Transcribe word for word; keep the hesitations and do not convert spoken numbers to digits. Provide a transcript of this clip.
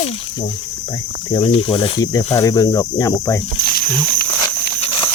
โอ้ไปเถื่อมันมีขวดละสิบเดี๋ยวพาไปเบิ่งดอกย่ำออกไปเอา